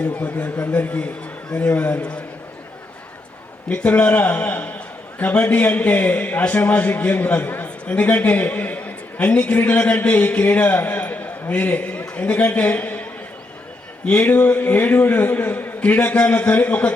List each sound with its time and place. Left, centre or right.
0.0 s a man's voice: left
3.7 s a man's voice: left